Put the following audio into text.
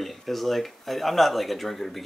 Because like, I'm not like a drinker to begin.